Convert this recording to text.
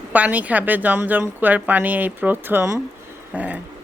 পানি খাবে, জমজম কুয়ার পানি এই প্রথম। হ্যাঁ।